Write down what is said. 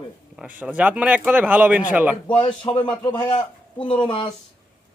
মাশাআল্লাহ, জাত মানে এক কথায় ভালো হবে ইনশাআল্লাহ। এর বয়স সবে মাত্র ভাইয়া 15 মাস।